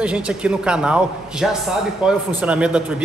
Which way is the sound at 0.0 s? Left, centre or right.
Centre.